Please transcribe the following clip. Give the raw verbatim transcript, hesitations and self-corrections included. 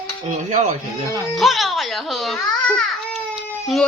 เออที่อร่อยเฉยเลย โคตรอร่อยอะเธอ